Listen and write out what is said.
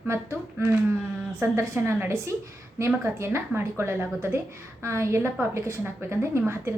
ಮತ್ತು ಸಂದರ್ಶನ ನಡೆಸಿ ನೇಮಕಾತಿಯನ್ನು ಮಾಡಿಕೊಳ್ಳಲಾಗುತ್ತದೆ. ಎಲ್ಲಪ್ಪ ಅಪ್ಲಿಕೇಶನ್ ಹಾಕಬೇಕಂದ್ರೆ ನಿಮ್ಮ ಹತ್ತಿರದ.